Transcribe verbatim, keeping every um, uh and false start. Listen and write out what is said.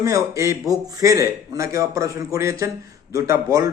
এই বুক ফেরে ওনাকে অপারেশন করিয়েছেন, দুটা বল।